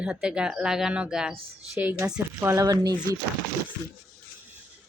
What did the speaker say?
হাতে লাগানো গাছ, সেই গাছের ফল আবার নিজেই পাড়তেছি।